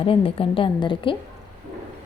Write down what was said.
ఎందుకంటే అందరికీ.